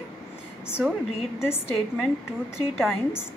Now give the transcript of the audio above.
So read this statement 2-3 times.